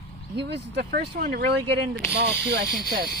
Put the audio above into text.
He was the first one to really get into the ball, too. I think that.